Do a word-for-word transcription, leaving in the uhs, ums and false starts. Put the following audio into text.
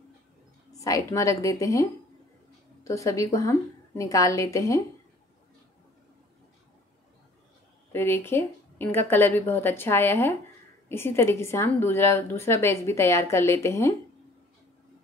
Side में रख देते हैं। तो सभी को हम निकाल लेते हैं। तो ये देखिए इनका कलर भी बहुत अच्छा आया है। इसी तरीके से हम दूसरा दूसरा बैच भी तैयार कर लेते हैं।